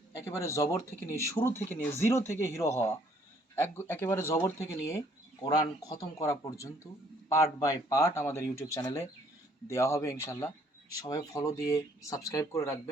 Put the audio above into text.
একেবারে জবর থেকে নিয়ে, শুরু থেকে নিয়ে, জিরো থেকে হিরো হওয়া, একেবারে জবর থেকে নিয়ে কোরআন খতম করা পর্যন্ত part by part আমাদের ইউটিউব চ্যানেলে দেওয়া হবে ইনশাল্লাহ। সবাই ফলো দিয়ে সাবস্ক্রাইব করে রাখবেন।